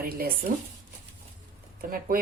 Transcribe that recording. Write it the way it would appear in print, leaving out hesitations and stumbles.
લેશું. તમે કોઈ.